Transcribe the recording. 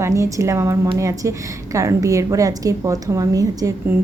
বানিয়েছিলাম, আমার মনে আছে, কারণ বিয়ের পরে আজকে প্রথম আমি হচ্ছে।